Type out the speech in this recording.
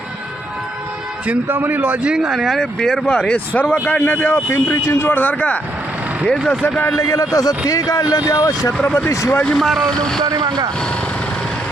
Chintamani lodging आणि आणि बेरबार हे सर्व काढण्यात यावं. पिंपरी चिंचवडसारखा हे जसं काढलं गेलं तसं ते काढण्यात यावं. छत्रपती शिवाजी महाराजांचं उद्यान मागा.